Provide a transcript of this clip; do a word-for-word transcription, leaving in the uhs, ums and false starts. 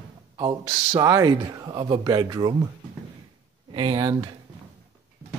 outside of a bedroom, and